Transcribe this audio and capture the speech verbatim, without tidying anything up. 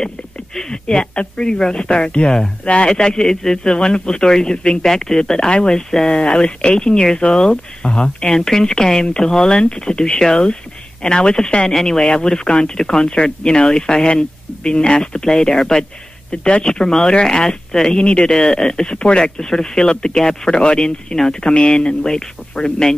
Yeah, a pretty rough start. Yeah. Uh, it's actually it's it's a wonderful story to think back to it. But I was uh, I was eighteen years old, Uh-huh. and Prince came to Holland to do shows, and I was a fan anyway. I would have gone to the concert, you know, if I hadn't been asked to play there. But the Dutch promoter asked, uh, he needed a, a support act to sort of fill up the gap for the audience, you know, to come in and wait for, for the main.